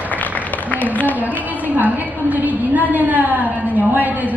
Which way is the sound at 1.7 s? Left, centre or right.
Right.